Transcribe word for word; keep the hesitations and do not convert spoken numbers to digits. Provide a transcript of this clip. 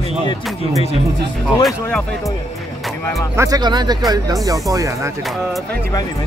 一些竞技飞行，不会说要飞多远多远，明白吗？那这个呢？这个能有多远呢？这个？呃，飞几百米没。